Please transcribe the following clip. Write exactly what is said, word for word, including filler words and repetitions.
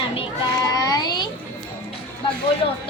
Nami kay Bagulot.